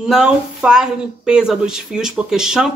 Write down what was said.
Não faz limpeza dos fios, porque shampoo